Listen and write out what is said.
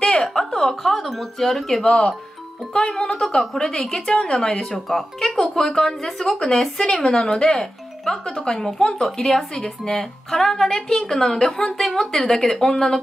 て、あとはカード持ち歩けば、お買い物とかこれでいけちゃうんじゃないでしょうか。結構こういう感じですごくね、スリムなので、バッグとかにもポンと入れやすいですね。カラーがね、ピンクなので本当に持ってるだけで女の